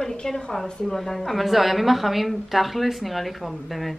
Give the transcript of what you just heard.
אני כן יכולה לשים לו עדיין. אבל זהו, הימים החמים תכלס נראה לי כבר באמת.